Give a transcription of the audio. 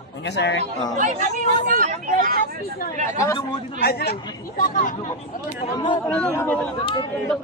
Thank you, sir.